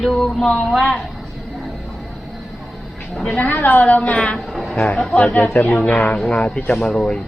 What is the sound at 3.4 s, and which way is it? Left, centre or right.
Speech, left.